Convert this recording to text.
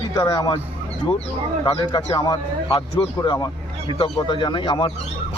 তারা আমার জোর, তাদের কাছে আমার হাত জোর করে আমার কৃতজ্ঞতা জানাই। আমার।